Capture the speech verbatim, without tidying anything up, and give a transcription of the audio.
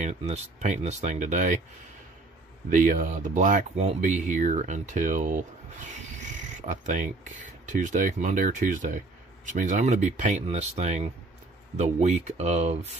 Painting this, painting this thing today. The, uh, the black won't be here until I think Tuesday, Monday or Tuesday, which means I'm gonna be painting this thing the week of.